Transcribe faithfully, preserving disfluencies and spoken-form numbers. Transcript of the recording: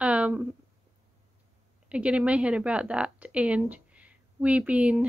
Um, I get in my head about that, and we've been